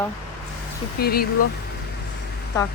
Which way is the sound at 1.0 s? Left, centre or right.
Left.